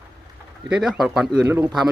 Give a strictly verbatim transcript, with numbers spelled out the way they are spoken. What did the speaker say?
เดี๋ยวเดี๋ยวก่อนก่อนอื่นแล้วลุงพามา